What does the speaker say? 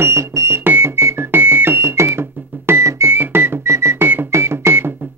(no speech)